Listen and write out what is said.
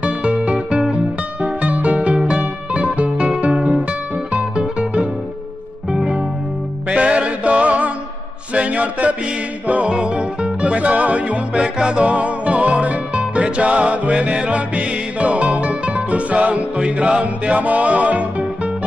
Perdón, Señor, te pido, pues soy un pecador, que echado en el olvido tu santo y grande amor.